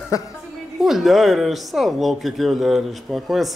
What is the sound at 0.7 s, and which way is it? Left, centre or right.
A woman's voice, centre.